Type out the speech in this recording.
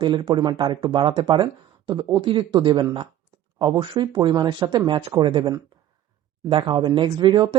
তেলের পরিমাণটা আরেকটু বাড়াতে পারেন, তবে অতিরিক্ত দেবেন না, অবশ্যই পরিমাণের সাথে ম্যাচ করে দেবেন। দেখা হবে নেক্সট ভিডিওতে।